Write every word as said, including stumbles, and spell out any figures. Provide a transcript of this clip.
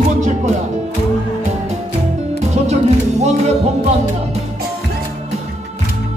번째 거야. 저쪽이 원래 본방이야.